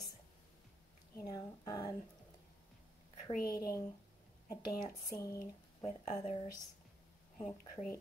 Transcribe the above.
You know, creating a dance scene with others, kind of create.